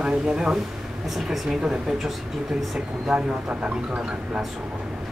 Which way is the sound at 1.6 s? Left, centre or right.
Centre.